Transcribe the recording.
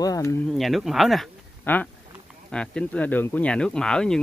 Nhà nước mở nè. Đó. Chính đường của nhà nước mở nhưng.